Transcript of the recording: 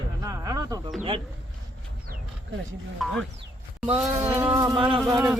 ના, હેડો તો. મારા બાને.